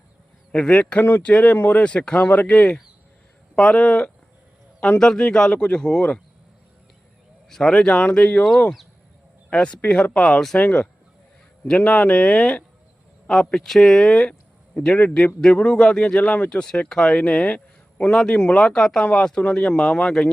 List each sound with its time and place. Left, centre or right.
0.5 s speech: left
1.8 s speech: centre
7.5 s speech: centre
9.5 s speech: centre
10.2 s speech: centre
11.6 s speech: left
12.1 s speech: centre
14.9 s a man's voice: left
18.3 s speech: left
18.6 s speech: centre